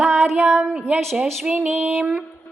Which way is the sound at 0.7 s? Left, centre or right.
Centre.